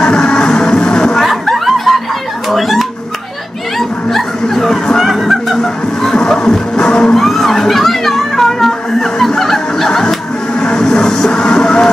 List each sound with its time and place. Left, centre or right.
0.0 s music: centre
1.2 s snicker: centre
2.5 s a sound: centre
4.1 s snicker: centre
5.0 s snicker: centre
5.6 s music: centre
7.2 s children playing: centre
9.2 s music: centre